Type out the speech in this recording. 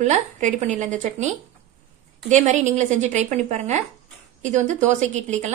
Ready பண்ணிடலாம் இந்த சட்னி. இதே மாதிரி நீங்களும் செஞ்சு ட்ரை பண்ணி பாருங்கள். இது வந்து தோசைக்கு இட்லிக்கெல்லாம்.